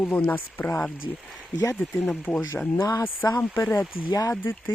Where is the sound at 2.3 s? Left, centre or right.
Left.